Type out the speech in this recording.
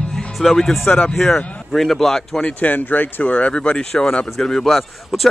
So that we can set up here. Green the Block 2010 Drake Tour. Everybody's showing up. It's gonna be a blast. We'll check.